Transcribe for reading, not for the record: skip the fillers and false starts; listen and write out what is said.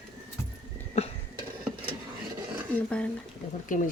இங்கே பாருங்கள்.